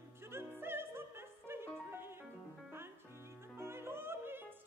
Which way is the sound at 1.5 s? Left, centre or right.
Right.